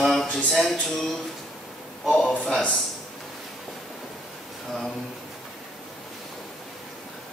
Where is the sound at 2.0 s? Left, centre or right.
Left.